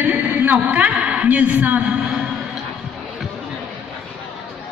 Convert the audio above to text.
Ngọc Cát Như Son.